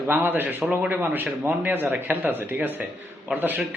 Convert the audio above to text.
বাংলাদেশের 16 কোটি মানুষের মন নিয়ে যারা খেলতেছে, ঠিক আছে, ওরা তো।